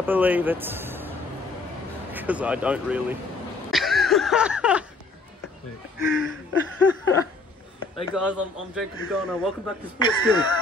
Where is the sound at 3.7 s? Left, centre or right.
Centre.